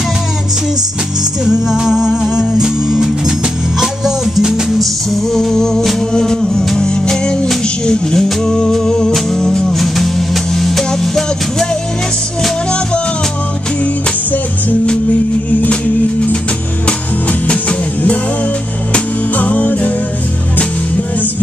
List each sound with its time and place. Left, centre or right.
1.4 s music: centre
5.3 s music: centre
8.5 s humming: left
8.7 s music: left
9.7 s music: centre
17.5 s music: left
19.3 s music: left